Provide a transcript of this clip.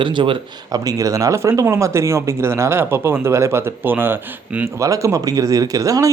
தெரிஞ்சவர் அப்படிங்கிறதுனால, ஃப்ரெண்டு மூலமாக தெரியும் அப்படிங்கிறதுனால அப்பப்போ வந்து வேலை பார்த்துட்டு போன வழக்கம் அப்படிங்கிறது இருக்கிறது. ஆனால்